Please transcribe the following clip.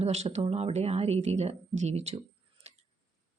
വർഷത്തോളം അവിടെ ആ രീതിയിൽ ജീവിച്ചു.